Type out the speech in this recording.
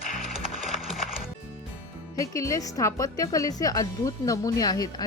हे किल्ले स्थापत्यकलेचे अद्भुत नमुने आहेत.